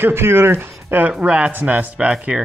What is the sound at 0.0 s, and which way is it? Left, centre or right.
Speech, right.